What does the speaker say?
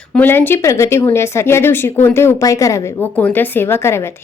मुलांची प्रगती होण्यासाठी या दिवशी कोणते उपाय करावे व कोणत्या सेवा कराव्यात?